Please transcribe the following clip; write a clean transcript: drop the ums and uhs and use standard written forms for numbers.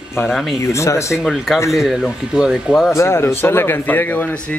Para mí, que nunca tengo el cable de la longitud adecuada. Claro, usás la cantidad que vos necesitas.